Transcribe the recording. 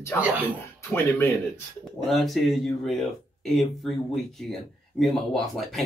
Job in 20 minutes. When I tell you, Rev, every weekend, me and my wife like